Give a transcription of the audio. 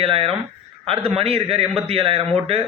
7,000. அடுத்து மணி இருக்கார் 87,000 ஓட்டு.